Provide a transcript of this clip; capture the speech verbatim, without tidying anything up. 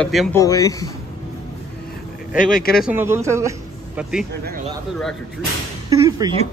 A tiempo, güey. Ey, güey, ¿quieres unos dulces, güey? Para ti. For you.